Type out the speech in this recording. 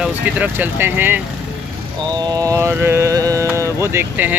उसकी तरफ चलते हैं और वो देखते हैं।